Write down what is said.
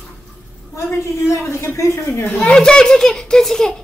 Why would you do that with a computer in your hand? No, don't take it, don't take it.